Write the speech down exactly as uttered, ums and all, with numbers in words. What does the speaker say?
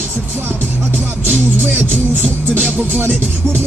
I drop jewels, wear jewels, hope to never run it. With